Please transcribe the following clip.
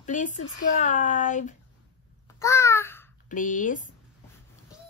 Please subscribe. Please.